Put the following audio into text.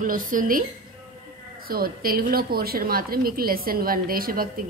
వస్తుంది. సో తెలుగులో పోర్షన్ మాత్రం మీకు లెసన్ 1 దేశభక్తి.